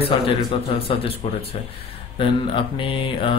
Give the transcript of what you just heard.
সার্জারির কথা সাজেস্ট করেছে। দেন আপনি